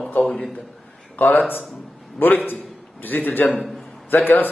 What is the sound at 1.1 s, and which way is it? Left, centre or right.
A man's voice, left.